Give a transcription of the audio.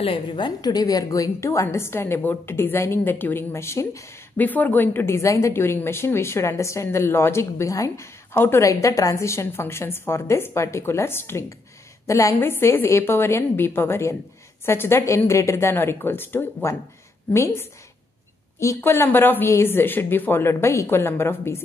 Hello everyone, today we are going to understand about designing the Turing machine. Before going to design the Turing machine, we should understand the logic behind how to write the transition functions for this particular string. The language says a power n, b power n, such that n greater than or equals to 1. Means equal number of A's should be followed by equal number of B's.